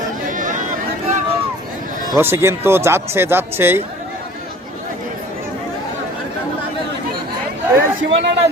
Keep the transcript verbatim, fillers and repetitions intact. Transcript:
রশি কিন্তু যাচ্ছে যাচ্ছেই। সীমানাটা।